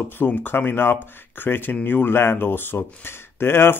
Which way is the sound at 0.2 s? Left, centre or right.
Left.